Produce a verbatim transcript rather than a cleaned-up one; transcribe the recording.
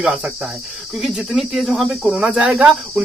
बिगाड़ सकता है, क्योंकि जितनी तेज वहां पे कोरोना जाएगा।